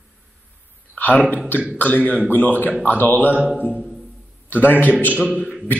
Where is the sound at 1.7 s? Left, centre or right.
Left.